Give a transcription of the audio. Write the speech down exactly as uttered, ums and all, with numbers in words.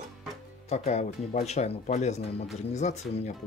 Такая вот небольшая, но полезная модернизация у меня.